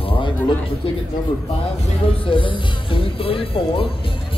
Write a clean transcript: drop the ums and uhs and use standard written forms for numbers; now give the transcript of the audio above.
All right, we're looking for ticket number 507234.